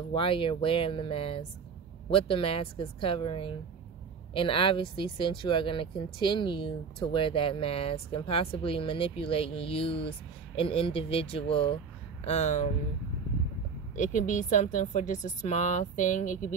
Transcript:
Why you're wearing the mask, what the mask is covering. And obviously, since you are going to continue to wear that mask and possibly manipulate and use an individual, it can be something for just a small thing. It could be.